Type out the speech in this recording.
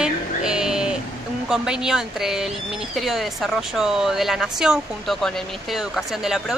Un convenio entre el Ministerio de Desarrollo de la Nación junto con el Ministerio de Educación de la Provincia.